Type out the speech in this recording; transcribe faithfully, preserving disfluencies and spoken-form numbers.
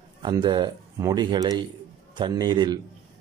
அந்த முடிகளை தண்ணீரில்.